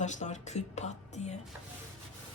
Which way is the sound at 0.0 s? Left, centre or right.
Left.